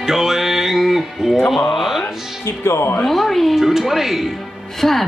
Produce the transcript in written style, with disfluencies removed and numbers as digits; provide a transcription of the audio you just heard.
Going Come on, keep going. Boring. 220. Fab.